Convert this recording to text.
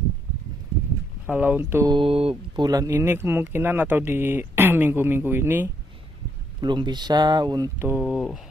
Kalau untuk bulan ini kemungkinan atau di minggu-minggu ini belum bisa untuk